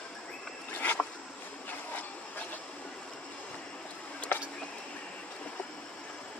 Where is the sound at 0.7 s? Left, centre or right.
Left.